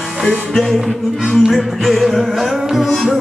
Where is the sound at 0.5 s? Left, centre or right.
Centre.